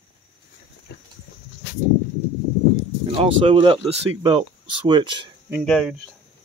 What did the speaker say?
And also without the seatbelt switch engaged.